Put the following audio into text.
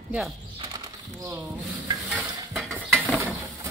Ja. Wow.